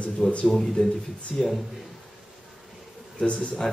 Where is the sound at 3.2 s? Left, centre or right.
Left.